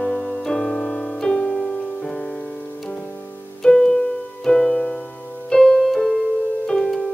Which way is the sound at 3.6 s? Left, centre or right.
Centre.